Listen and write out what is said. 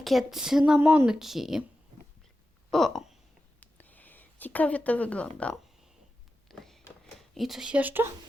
Takie cynamonki. O, ciekawie to wygląda. I coś jeszcze?